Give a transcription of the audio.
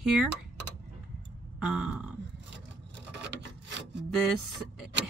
Here. This